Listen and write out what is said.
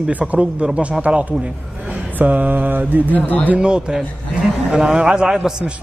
بيفكروك بربنا سبحانه وتعالى على طول يعني. فدي دي دي, دي النقطة يعني. أنا عايز اعيط بس مش.